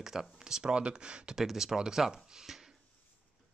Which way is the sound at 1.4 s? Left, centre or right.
Centre.